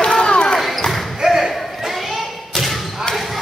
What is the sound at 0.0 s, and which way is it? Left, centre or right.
Basketball bounce, left.